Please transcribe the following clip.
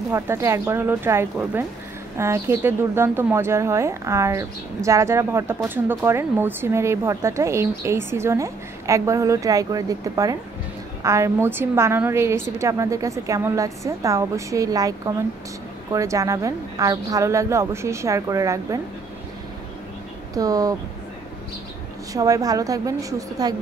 ভর্তাটা একবার হলেও ট্রাই করবেন, খেতে দুর্দান্ত মজার হয়। আর যারা যারা ভর্তা পছন্দ করেন মৌসুমের এই ভর্তাটা এই সিজনে একবার হলেও ট্রাই করে দেখতে পারেন। আর মৌসুম বানানোর এই রেসিপিটা আপনাদের কাছে কেমন লাগছে তা অবশ্যই লাইক কমেন্ট করে জানাবেন, আর ভালো লাগলে অবশ্যই শেয়ার করে রাখবেন। তো সবাই ভালো থাকবেন, সুস্থ থাকবেন।